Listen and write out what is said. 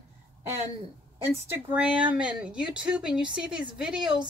and Instagram and YouTube, and you see these videos.